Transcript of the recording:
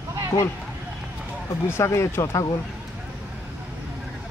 गोल। और बिरसा का ये चौथा गोल।